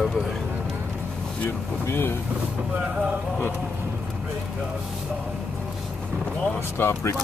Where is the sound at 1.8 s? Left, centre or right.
Left.